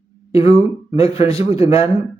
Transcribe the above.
If you make friendship with a man.